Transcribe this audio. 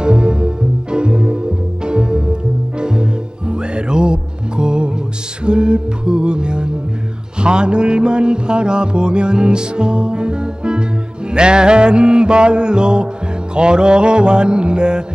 외롭고 슬프면 하늘만 바라보면서 맨발로 걸어왔네.